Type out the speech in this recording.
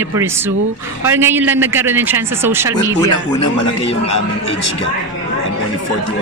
Pursue? Or ngayon lang nagkaroon ng chance sa social Well, media? Unang-una, malaki yung aming age gap. I'm only 41.